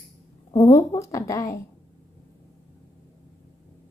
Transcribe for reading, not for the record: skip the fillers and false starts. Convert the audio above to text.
โอ้ ตัดได้